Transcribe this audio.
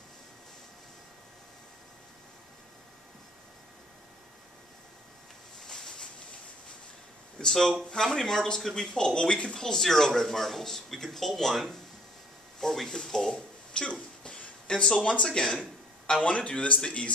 And so how many marbles could we pull? Well, we could pull 0 red marbles, we could pull 1, or we could pull 2. And so once again, I want to do this the easy